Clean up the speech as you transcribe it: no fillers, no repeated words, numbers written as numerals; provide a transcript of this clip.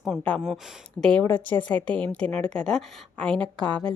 ఉంటాము. దేవుడు వచ్చేసి అయితే ఏం తినడు కదా, ఆయనకు కావాలి.